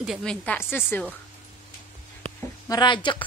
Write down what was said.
Dia minta susu. Merajuk